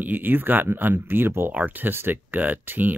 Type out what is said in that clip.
You've got an unbeatable artistic team.